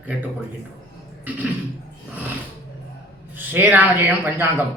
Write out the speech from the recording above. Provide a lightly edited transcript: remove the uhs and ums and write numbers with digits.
கேட்டுக்கொள்கின்றோம். ஸ்ரீராமஜெயம் பஞ்சாங்கம்.